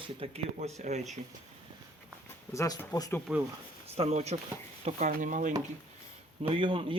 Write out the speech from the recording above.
І такі ось речі. Поступив станочок токарний маленький. Ну, його.